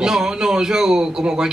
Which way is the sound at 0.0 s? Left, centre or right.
Centre.